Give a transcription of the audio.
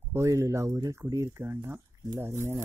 கோயில் இல்லா ஊரில் குடியிருக்க வேண்டாம். நல்ல அருமையான.